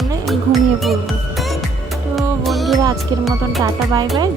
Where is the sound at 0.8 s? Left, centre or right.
Centre.